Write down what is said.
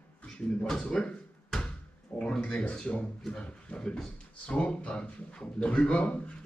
Wir spielen den Ball zurück. Und links. Die Aktion geht nach links. So, dann komplett drüber.